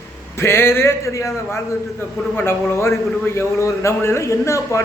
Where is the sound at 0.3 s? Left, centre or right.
Left.